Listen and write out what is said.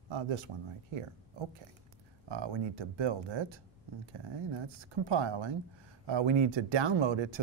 This one right here. Okay. We need to build it. Okay, that's compiling. We need to download it to